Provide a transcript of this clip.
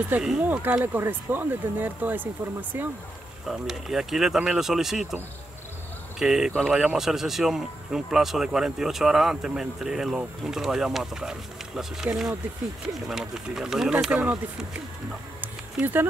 Usted como vocal le corresponde tener toda esa información. También. Y aquí también le solicito que cuando vayamos a hacer sesión, en un plazo de 48 horas antes, me entreguen los puntos que vayamos a tocar la sesión. Que le notifiquen. Que me notifiquen. Entonces, nunca se le notifiquen. No. Y usted no